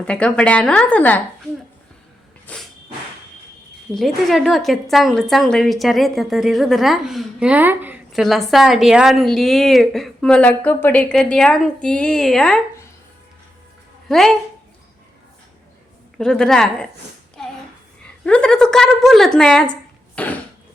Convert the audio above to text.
त्या कपडे आणू हा तुला. लय तुझ्या डोक्यात चांगलं चांगलं विचार येत्या तरी रुद्रा. हा, तुला साडी आणली, मला कपडे कधी आणती? हा, होय रुद्रा? रुद्रा, तू का रे बोलत नाही आज?